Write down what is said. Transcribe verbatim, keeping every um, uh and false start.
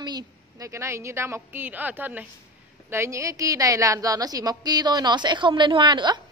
Đây, cái này như đang mọc ki nữa ở thân này. Đấy, những cái ki này là giờ nó chỉ mọc ki thôi, nó sẽ không lên hoa nữa.